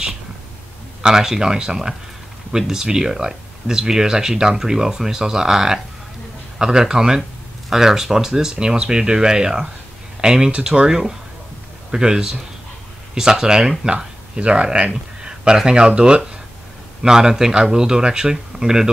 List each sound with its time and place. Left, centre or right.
1.0 s speech: centre